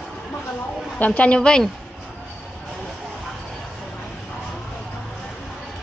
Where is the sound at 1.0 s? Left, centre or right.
Left.